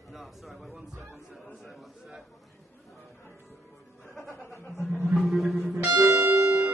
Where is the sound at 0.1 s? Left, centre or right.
Centre.